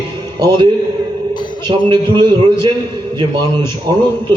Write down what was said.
আমাদের সামনে তুলে ধরেছেন যে মানুষ অনন্ত।